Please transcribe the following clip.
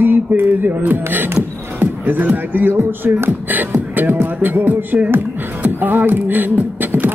Deep is your love? Is it like the ocean? And what devotion are you?